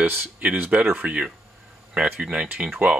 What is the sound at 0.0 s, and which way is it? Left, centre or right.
Speech, right.